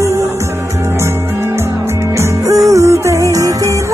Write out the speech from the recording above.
Ooh, baby.